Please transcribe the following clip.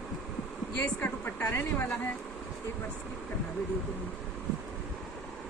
ये इसका दुपट्टा रहने वाला है। एक बार स्किप करना वीडियो को।